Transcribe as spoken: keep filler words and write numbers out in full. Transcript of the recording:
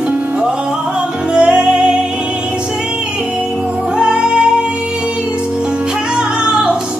Amazing grace, how